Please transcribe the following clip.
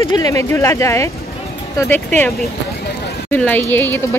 झूले में झूला जाए, तो देखते हैं अभी। झूला ये तो।